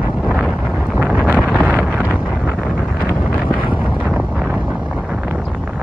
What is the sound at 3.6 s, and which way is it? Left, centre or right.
Wind noise, centre.